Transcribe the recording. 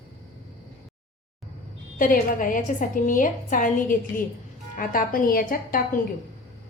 तर हे बघा, याच्यासाठी मी एक चाळणी घेतली. आता आपण याच्यात टाकून घेऊ.